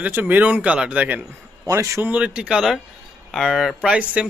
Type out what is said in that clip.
এটা হচ্ছে maroon colour, দেখেন অনেক সুন্দর একটি কালার, আর প্রাইস সেম।